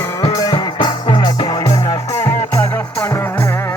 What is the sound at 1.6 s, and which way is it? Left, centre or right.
Music, left.